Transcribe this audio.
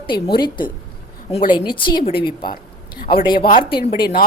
முறித்து உங்களை நிச்சயம் விடுவிப்பார். அவருடைய வார்த்தையின்படி.